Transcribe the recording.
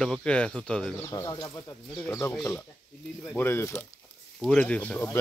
ಹಬ್ಬಕ್ಕೆ ಸುತ್ತೋದು ಇದು. ದೊಡ್ಡ ಹಬ್ಬಕ್ಕಲ್ಲ, ಮೂರೇ ದಿವಸ. ಮೂರೇ ದಿವಸ.